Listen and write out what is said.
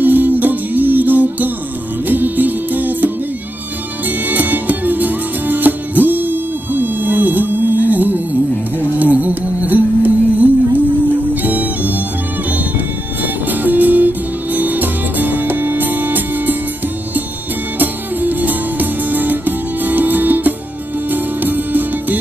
Don't you use no gun, it'll be the death of me. Ooh, ooh, ooh, ooh, ooh.